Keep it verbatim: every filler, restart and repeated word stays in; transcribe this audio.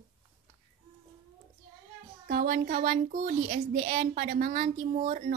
Kawan-kawanku di S D N Pademangan Timur.